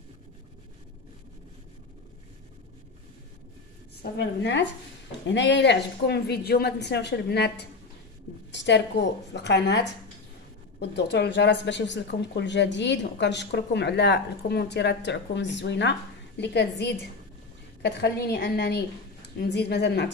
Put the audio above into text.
صافي البنات، هنايا الا عجبكم الفيديو ما تنساوش البنات تشتركوا في القناة وتضغطوا على الجرس باش يوصلكم كل جديد، وكنشكركم على الكومونتيرات تاعكم الزوينة اللي كتزيد كتخليني انني نزيد مازال نعطي.